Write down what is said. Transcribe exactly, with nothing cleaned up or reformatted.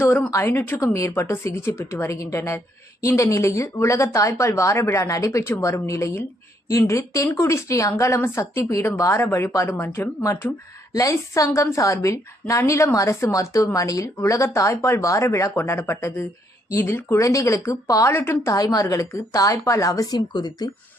தோறும் ஐநூற்றுக்கும் மேற்பட்டோர் சிகிச்சை பெற்று வருகின்றனர். இந்த நிலையில் உலக தாய்ப்பால் வார விழா நடைபெற்று வரும் நிலையில் இன்று தென்குடி ஸ்ரீ அங்காளம்மன் சக்தி பீடம் வார வழிபாடு மன்றம் மற்றும் லயன்ஸ் சங்கம் சார்பில் நன்னிலம் அரசு மருத்துவமனையில் உலக தாய்ப்பால் வார விழா கொண்டாடப்பட்டது. இதில் குழந்தைகளுக்கு பாலூட்டும் தாய்மார்களுக்கு தாய்ப்பால் அவசியம் குறித்து.